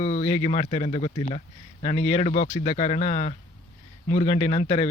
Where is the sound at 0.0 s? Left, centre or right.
Left.